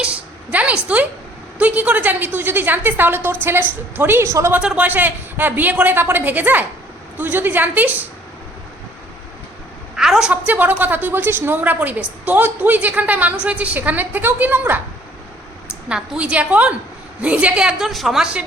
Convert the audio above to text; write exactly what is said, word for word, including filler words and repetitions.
জানিস তুই? তুই কি করে জানবি? তুই যদি জানতিস তাহলে তোর ছেলে থরি ষোলো বছর বয়সে বিয়ে করে তারপরে ভেগে যায়? তুই যদি জানতিস। আরও সবচেয়ে বড় কথা, তুই বলছিস নোংরা পরিবেশ, তো তুই যেখানটায় মানুষ হয়েছিস সেখানের থেকেও কি নোংরা? না, তুই যে এখন নিজেকে একজন সমাজসেবী।